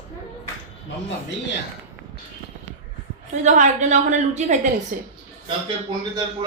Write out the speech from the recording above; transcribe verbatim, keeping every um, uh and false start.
মাম্মা মিয়া। ওই দেখো, আরেকজন ওখানে লুচি খাইতে নিছে। কালকে পণ্ডিতের।